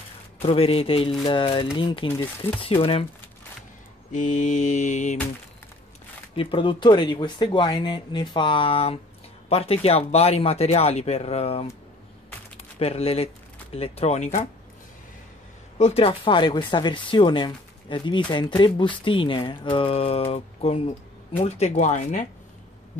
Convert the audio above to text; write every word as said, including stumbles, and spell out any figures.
Troverete il link in descrizione. E il produttore di queste guaine ne fa, a parte che ha vari materiali per, per l'elettronica, oltre a fare questa versione eh, divisa in tre bustine eh, con molte guaine.